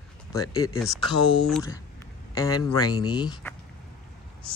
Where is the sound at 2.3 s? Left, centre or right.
Centre.